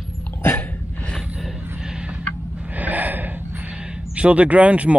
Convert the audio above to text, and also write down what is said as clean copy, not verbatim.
So the ground's